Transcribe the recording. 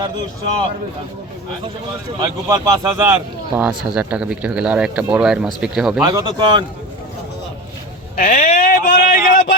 200। গোপাল 5000। 5000 টাকা বিক্রি হয়ে গেল। আর একটা বড় আয়ের মাছ বিক্রি হবে। কতক্ষণ? এই বড় গেল।